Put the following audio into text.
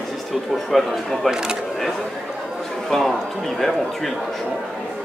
Existait autrefois dans les campagnes andorranaises, parce que pendant tout l'hiver, on tuait le cochon.